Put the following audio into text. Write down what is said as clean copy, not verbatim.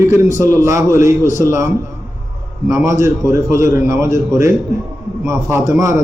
করিম সাল্লাল্লাহু আলাইহি ওয়াসাল্লাম নামাজের পরে, ফজরের নামাজের পরে মা ফাতেমা।